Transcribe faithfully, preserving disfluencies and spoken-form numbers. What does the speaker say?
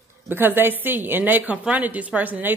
Because they see and they confronted this person and they